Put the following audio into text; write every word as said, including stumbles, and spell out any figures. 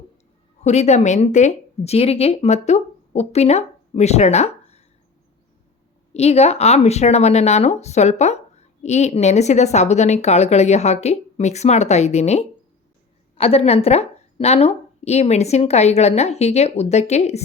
ಹುರಿದ ಮೆಂತೆ, ಜೀರಿಗೆ ಮತ್ತು ಉಪ್ಪಿನ ಮಿಶ್ರಣ. ಈಗ ಆ ಮಿಶ್ರಣವನ್ನು ನಾನು ಸ್ವಲ್ಪ ಈ ನೆನೆಸಿದ ಸಾಬುದಾನಿ ಕಾಳುಗಳಿಗೆ ಹಾಕಿ ಮಿಕ್ಸ್ ಮಾಡ್ತಾ ಇದ್ದೀನಿ. ಅದರ ನಂತರ ನಾನು ಈ ಮೆಣಸಿನಕಾಯಿಗಳನ್ನು ಹೀಗೆ ಉದ್ದಕ್ಕೆ.